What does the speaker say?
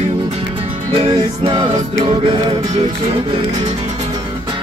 Byś znalazł drogę w życiu ty.